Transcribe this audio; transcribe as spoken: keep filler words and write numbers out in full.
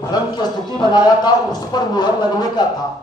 भ्रम की स्थिति बनाया था उस पर मुहर लगने का था।